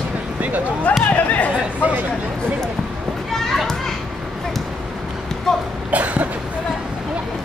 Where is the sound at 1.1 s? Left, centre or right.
Left.